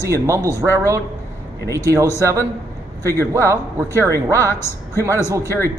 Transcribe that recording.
And Mumbles Railroad in 1807 figured, well, we're carrying rocks, we might as well carry